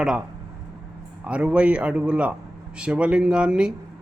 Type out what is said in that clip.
ఇక్కడ 60 అడుగుల శివలింగాన్ని.